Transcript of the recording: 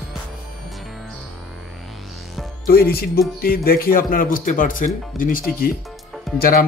তো এই রিসিট বুকটি দেখে আপনারা বুঝতে পারছেন জিনিসটি কি। যারা।